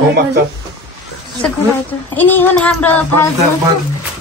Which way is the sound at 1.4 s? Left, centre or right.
Centre.